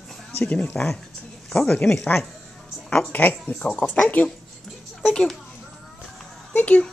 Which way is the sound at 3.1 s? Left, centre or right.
Left.